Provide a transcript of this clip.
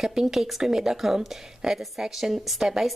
cuppingcakesgourmet.com at the section step by